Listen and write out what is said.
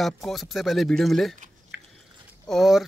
आपको सबसे पहले वीडियो मिले। और।